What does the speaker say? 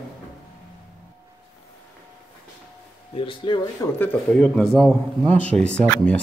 Дверь слева. И вот этот уютный зал на 60 мест.